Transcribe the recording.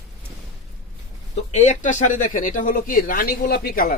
তো এই একটা শাড়ি দেখেন, এটা হলো কি রানী গোলাপি কালার।